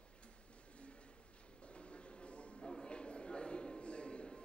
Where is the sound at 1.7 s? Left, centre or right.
Left.